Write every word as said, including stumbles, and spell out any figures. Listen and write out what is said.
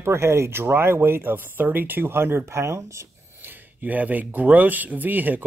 Had a dry weight of thirty-two hundred pounds. You have a gross vehicle.